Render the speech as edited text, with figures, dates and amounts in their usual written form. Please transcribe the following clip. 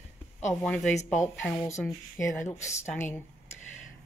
of one of these bolt panels, and yeah, they look stunning.